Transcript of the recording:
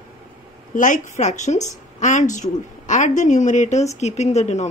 Like fractions, AND's rule. Add the numerators keeping the denominators.